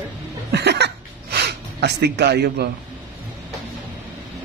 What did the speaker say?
Astig kayo ba?